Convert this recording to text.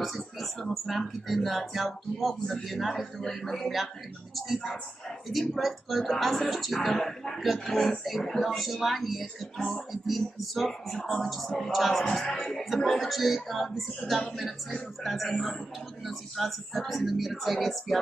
Се вписва в рамките на цялото лого на Биеналето, а именно Млякото на мечтите. Един проект, който аз разчитам като едно желание, като един зов за повече съпричастност, за повече да си подаваме ръце в тази много трудна ситуация, в която се намира целият свят.